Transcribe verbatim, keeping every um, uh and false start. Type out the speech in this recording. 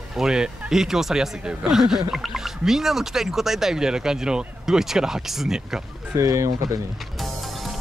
俺影響されやすいというかみんなの期待に応えたいみたいな感じのすごい力発揮すんねんか。声援を糧に。